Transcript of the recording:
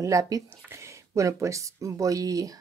Lápiz. Bueno, pues voy.